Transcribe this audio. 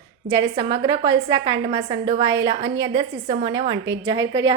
જ્યારે સમગ્ર કોલસા કાંડમાં સંડોવાયેલા અન્ય 10 ઇસમોને વોન્ટેડ જાહેર કર્યા.